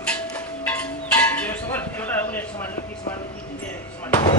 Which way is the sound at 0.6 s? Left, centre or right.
Centre.